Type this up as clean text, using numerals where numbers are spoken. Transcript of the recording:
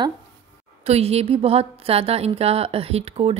तो ये भी बहुत ज़्यादा इनका हिट कोड।